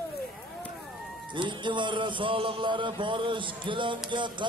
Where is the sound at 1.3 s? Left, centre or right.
Centre.